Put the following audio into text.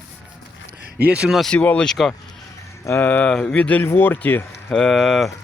Є у нас сівалочка від Ельворті.